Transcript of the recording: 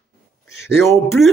Et en plus.